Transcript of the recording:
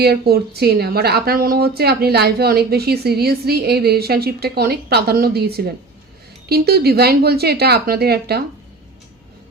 করছেই না। মানে আপনার মনে হচ্ছে আপনি লাইফে অনেক বেশি সিরিয়াসলি এই রিলেশনশিপটাকে অনেক প্রাধান্য দিয়েছিলেন, কিন্তু ডিভাইন বলছে এটা আপনাদের একটা